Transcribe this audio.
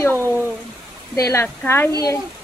De la calle.